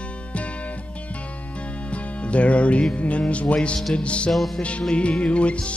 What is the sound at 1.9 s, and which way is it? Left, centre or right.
Music, left.